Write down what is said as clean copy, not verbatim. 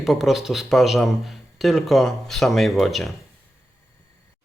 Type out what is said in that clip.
Po prostu sparzam tylko w samej wodzie.